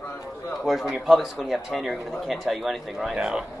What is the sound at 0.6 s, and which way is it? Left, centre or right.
A man's voice, centre.